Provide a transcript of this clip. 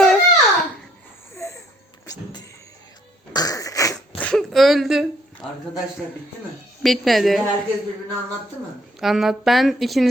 Öldü. Arkadaşlar bitti mi? Bitmedi. Şimdi herkes birbirini anlattı mı? Anlat. Ben ikiniz.